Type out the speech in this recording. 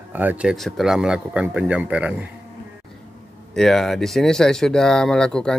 cek setelah melakukan penjamperan. Ya, di sini saya sudah melakukan